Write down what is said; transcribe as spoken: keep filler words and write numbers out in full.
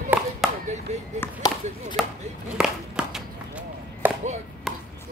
No, they no, they they they they, no, they they but.